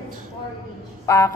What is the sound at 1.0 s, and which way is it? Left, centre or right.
Fowl, centre.